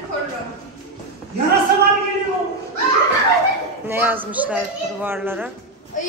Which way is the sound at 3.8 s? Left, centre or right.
Centre.